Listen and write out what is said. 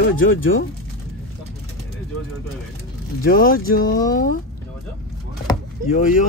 Jojo. Jojo. Yo yo.